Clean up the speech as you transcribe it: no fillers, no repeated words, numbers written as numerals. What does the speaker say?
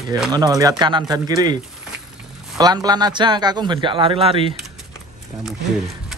Ya ngono, lihat kanan dan kiri. Pelan-pelan aja, Kakung, ben gak lari-lari. Mobil.